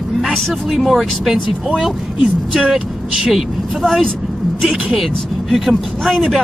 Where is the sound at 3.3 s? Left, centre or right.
Centre.